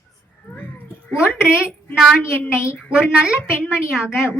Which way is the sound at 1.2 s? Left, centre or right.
Centre.